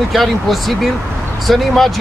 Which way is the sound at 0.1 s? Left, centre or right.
Centre.